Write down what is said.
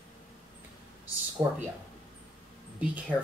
Scorpio, be careful.